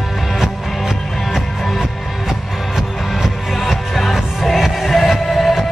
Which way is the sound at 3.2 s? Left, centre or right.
Centre.